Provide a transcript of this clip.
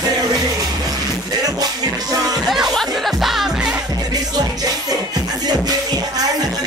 They don't want me to shine. They don't want you to shine, man. Bitch like Jason. I see a bit in your eyes.